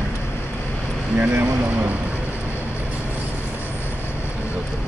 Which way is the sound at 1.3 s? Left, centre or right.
Right.